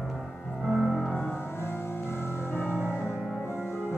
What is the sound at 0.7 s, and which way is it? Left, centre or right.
Music, centre.